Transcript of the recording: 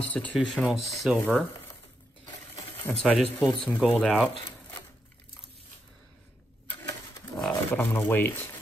Constitutional silver. And so I just pulled some gold out, but I'm gonna wait.